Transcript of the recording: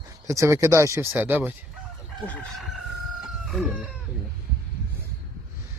Ти це викидаєш і все, да, бать? Та ні, ну, понятно.